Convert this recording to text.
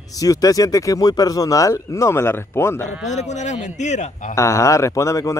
Si usted siente que es muy personal, no me la responda. Respóndele con una gran mentira. Ajá, respóndame con una.